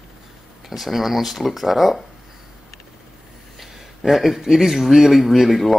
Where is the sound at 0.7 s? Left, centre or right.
Centre.